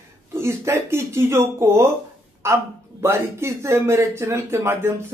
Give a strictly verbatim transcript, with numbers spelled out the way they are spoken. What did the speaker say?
तो इस टाइप की चीजों को आप बारीकी से मेरे चैनल के माध्यम से।